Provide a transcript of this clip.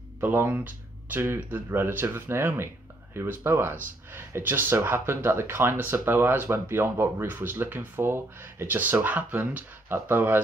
belonged to the relative of Naomi, who was Boaz. It just so happened that the kindness of Boaz went beyond what Ruth was looking for. It just so happened that Boaz